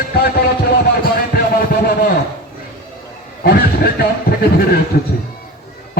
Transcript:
করেছিল আমার বাড়িতে আমার বাবা মা। আমি সেই গান থেকে ফিরে এসেছি।